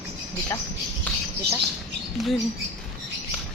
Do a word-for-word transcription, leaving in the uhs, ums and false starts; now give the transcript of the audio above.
Dito? Dito? Dun.